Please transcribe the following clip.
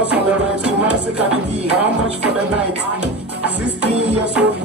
On the right, Kumasi Cardi B, how much for the night? 16 years old.